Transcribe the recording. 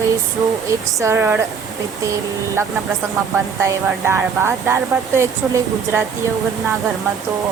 કરીશું એક સરળ રીતે લગ્ન પ્રસંગમાં બનતા એવા દાળ ભાત. દાળ ભાત તો એકચ્યુઅલી ગુજરાતીઓના ઘરમાં તો.